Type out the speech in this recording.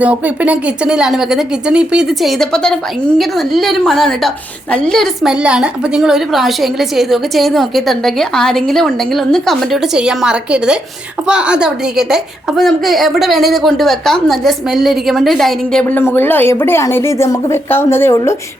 നോക്കും. ഇപ്പം ഞാൻ കിച്ചണിലാണ് വെക്കുന്നത്. കിച്ചണിൽ ഇപ്പോൾ ഇത് ചെയ്തപ്പോൾ തന്നെ ഭയങ്കര നല്ലൊരു മണമാണ് കേട്ടോ, നല്ലൊരു സ്മെല്ലാണ്. അപ്പോൾ നിങ്ങളൊരു പ്രാവശ്യമെങ്കിലും ചെയ്ത് നോക്കി. ചെയ്ത് നോക്കിയിട്ടുണ്ടെങ്കിൽ ആരെങ്കിലും ഉണ്ടെങ്കിൽ ഒന്ന് കമൻറ്റോട് ചെയ്യാൻ മറക്കരുത്. അപ്പോൾ അതവിടെ ഇരിക്കട്ടെ. അപ്പോൾ നമുക്ക് എവിടെ വേണമെങ്കിലും കൊണ്ട് വെക്കാം. നല്ല സ്മെല്ലിരിക്കാൻ വേണ്ടി ഡൈനിങ് ടേബിളിന്റെ മുകളിലോ എവിടെയാണെങ്കിലും ഇത് നമുക്ക് വെക്കാവുന്നതേ ഉള്ളൂ.